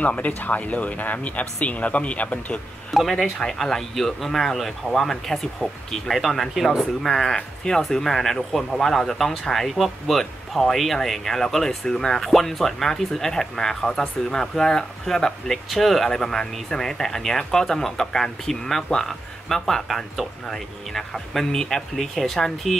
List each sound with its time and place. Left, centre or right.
0.0 s speech: left
2.9 s speech: centre
3.3 s speech: centre